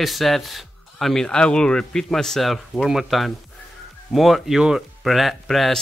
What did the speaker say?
I said, I mean, I will repeat myself one more time. More your press.